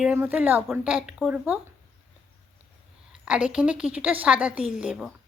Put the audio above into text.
এর মতো লবণটা অ্যাড করব। আর এখানে কিছুটা সাদা তিল দেব।